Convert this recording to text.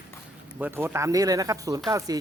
เบอร์โทรตามนี้เลยนะครับ 094